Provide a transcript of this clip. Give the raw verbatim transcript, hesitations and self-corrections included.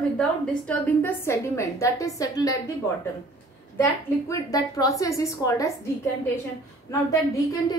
Without disturbing the sediment that is settled at the bottom. That liquid, that process is called as decantation. Now that decantation